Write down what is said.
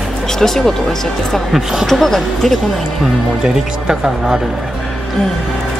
一仕事終えちゃってさ、言葉が出てこないね。うん、もうやりきった感があるね。うん。